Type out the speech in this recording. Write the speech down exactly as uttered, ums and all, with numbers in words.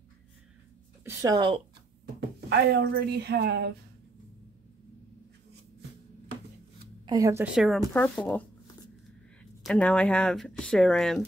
So I already have, I have the Serum Purple, and now I have Serum.